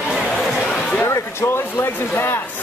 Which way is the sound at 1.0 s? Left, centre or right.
Left.